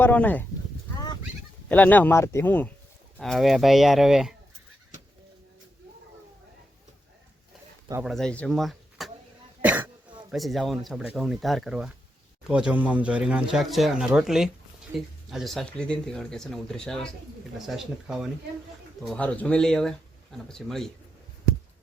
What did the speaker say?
મારવાના હે? એટલે ન મારતી હું હવે ભાઈ યાર. હવે તો આપણે જઈએ જમવા, પછી જવાનું છે આપણે ઘઉંની તાર કરવા. તો જમવામાં જો રીંગણાનું શાક છે અને રોટલી. આજે સાસ લીધી નથી, કારણ કે છે ને ઉધરસ આવે છે એટલે સાસ નથી ખાવાની. તો સારું, જમી લઈએ હવે અને પછી મળીએ.